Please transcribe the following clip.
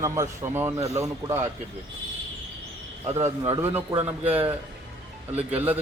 ನಮ್ಮ ಶ್ರಮವನ್ನು ಎಲ್ಲವನ್ನು ಕೂಡ ಹಾಕಿದ್ವಿ. ಆದರೆ ಅದ್ರ ನಡುವೆನೂ ಕೂಡ ನಮಗೆ ಅಲ್ಲಿ ಗೆಲ್ಲೋದಕ್ಕೆ.